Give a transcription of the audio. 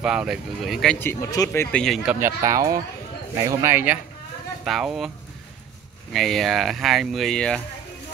Vào để gửi đến các anh chị một chút về tình hình cập nhật táo ngày hôm nay nhé. Táo ngày 20.